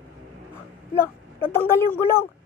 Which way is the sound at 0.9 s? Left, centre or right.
Centre.